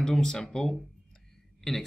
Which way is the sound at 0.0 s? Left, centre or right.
Centre.